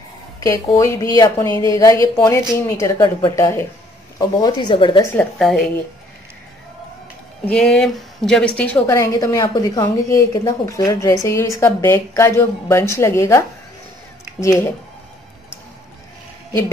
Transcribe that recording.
कि कोई भी आपको नहीं देगा। ये 2.75 मीटर का दुपट्टा है और बहुत ही ज़बरदस्त लगता है ये। ये जब स्टिच होकर आएंगे तो मैं आपको दिखाऊंगी कि ये कितना खूबसूरत ड्रेस है। ये इसका बैक का जो बंच लगेगा ये है, ये।